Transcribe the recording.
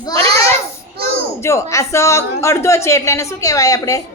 કોને ખબર? જો, આ સ અડધો છે એટલે એને શું કહેવાય આપણે?